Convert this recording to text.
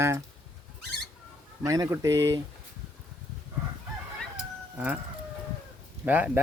മൈനക്കുട്ടി. ആ ഡാ.